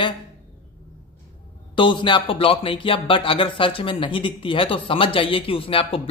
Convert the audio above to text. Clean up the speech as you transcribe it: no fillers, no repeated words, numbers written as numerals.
तो उसने आपको ब्लॉक नहीं किया, बट अगर सर्च में नहीं दिखती है तो समझ जाइए कि उसने आपको।